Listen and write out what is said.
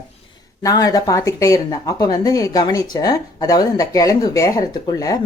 நான் அதை பார்த்துக்கிட்டே இருந்தேன். அப்போ வந்து கவனிச்சேன், அதாவது இந்த கிழங்கு வேகிறதுக்குள்ள.